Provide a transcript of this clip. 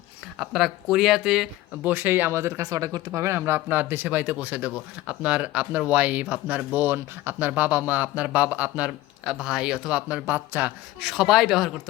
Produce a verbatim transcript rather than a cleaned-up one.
আপনারা কোরিয়াতে বসেই আমাদের কাছে অর্ডার করতে পারবেন, আমরা আপনার দেশে বাড়িতে পৌঁছে দেবো। আপনার আপনার ওয়াইফ, আপনার বোন, আপনার বাবা মা, আপনার বাবা, আপনার ভাই অথবা আপনার বাচ্চা সবাই ব্যবহার করতে।